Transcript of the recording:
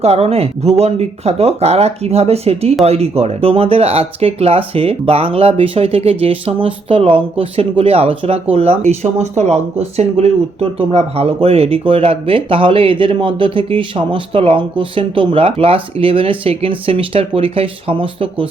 কারণে ভুবন বিখ্যাত? কারা কিভাবে সেটি তৈরি করে? তোমাদের আজকে ক্লাসে বাংলা বিষয় থেকে যে সমস্ত লং কোশ্চেনগুলি আলোচনা করলাম, এই সমস্ত লং কোশ্চেনগুলির উত্তর তোমরা ভালো করে রেডি করে রাখবে। তাহলে এদের মধ্য থেকেই সমস্ত লং কোশ্চেন তোমরা ক্লাস 11-এর সেকেন্ড সেমিস্টার পরীক্ষায় সমস্ত।